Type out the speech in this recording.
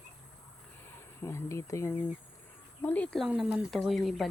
Yan, dito yung maliit lang naman to, yung iba.